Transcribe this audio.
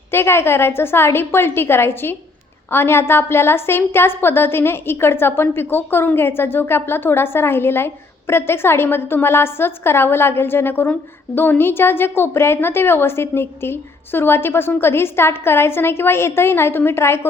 ते काय करायचं, साडी पलटी करायची आणि आता आपल्याला सेम त्याच पद्धतीने इकडचा पण पिको करून घ्यायचा, जो की आपला थोडासा राहिलेला आहे. प्रत्येक साडीमध्ये तुम्हाला असंच करावं लागेल, जेणेकरून दोन्हीच्या जे कोपऱ्या आहेत ना ते व्यवस्थित निघतील. सुरुवातीपासून कधीही स्टार्ट करायचं नाही किंवा येतही नाही, तुम्ही ट्राय करू.